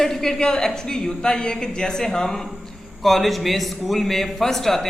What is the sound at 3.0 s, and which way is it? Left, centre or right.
Speech, centre.